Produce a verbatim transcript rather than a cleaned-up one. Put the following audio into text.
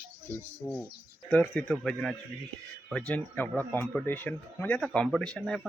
So तर तिथं भजनाची भजन एवढा कॉम्पिटिशन, म्हणजे आता कॉम्पिटिशन नाही पण.